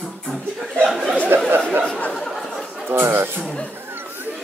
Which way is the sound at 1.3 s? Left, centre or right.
Right.